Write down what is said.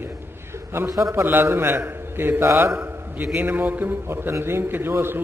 है। हम सब पर लाजिम है कि इत्तेहाद, यकीन मोहकम और तंजीम के जो।